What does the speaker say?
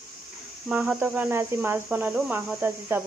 মাহঁতৰ কাৰণে আজি মাছ বনালোঁ, মাহঁত আজি যাব।